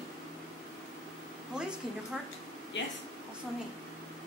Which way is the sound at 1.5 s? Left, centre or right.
Centre.